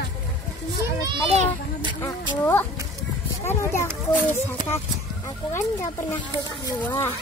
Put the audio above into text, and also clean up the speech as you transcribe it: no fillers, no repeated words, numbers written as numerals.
Halo, aku kan udah ke wisata. Aku kan nggak pernah ke gua.